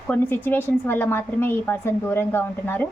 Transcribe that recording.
కొన్ని సిచ్యువేషన్స్ వల్ల మాత్రమే ఈ పర్సన్ దూరంగా ఉంటున్నారు.